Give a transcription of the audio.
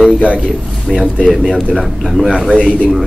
Médica que mediante las nuevas redes y tecnologías.